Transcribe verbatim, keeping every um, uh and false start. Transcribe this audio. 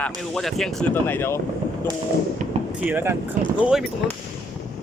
ไม่รู้ว่าจะเที่ยงคืนตอนไหนเดี๋ยวดู ทีแล้วกันข้างโอ้ยมีตรงนู้น